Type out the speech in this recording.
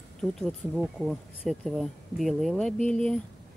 Тут вот сбоку с этого белые лобелия.